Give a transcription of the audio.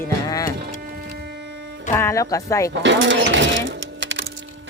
นะ ผ่าแล้วก็ใส่ของลาวแหน่